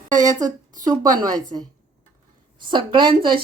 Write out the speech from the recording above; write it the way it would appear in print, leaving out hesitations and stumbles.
याचं सूप बनवायचं आहे सगळ्यांचं.